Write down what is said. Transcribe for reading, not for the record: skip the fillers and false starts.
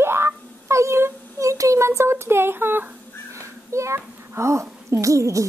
Yeah. Are you 3 months old today, huh? Yeah. Oh, giddy.